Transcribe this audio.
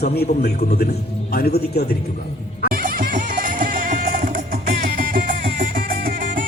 സമീപം നിൽക്കുന്നതിന് അനുവദിക്കാതിരിക്കുക.